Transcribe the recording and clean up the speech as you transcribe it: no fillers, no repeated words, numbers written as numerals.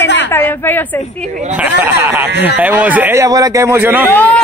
Está bien feo sentí. Ella fue la que emocionó.